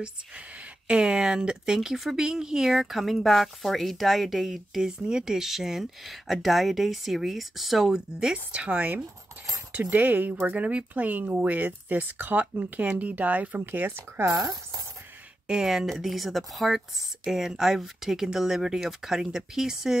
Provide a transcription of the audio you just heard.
And thank you for being here, coming back for a Die-A-Day Disney edition, a Die-A-Day series. So this time, today, we're going to be playing with this cotton candy die from KS Crafts. And these are the parts, and I've taken the liberty of cutting the pieces.